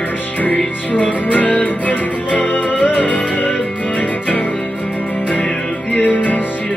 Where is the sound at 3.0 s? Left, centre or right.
Left.